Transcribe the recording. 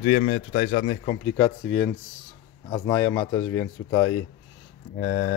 Przewidujemy tutaj żadnych komplikacji, więc, a znajoma też, więc tutaj.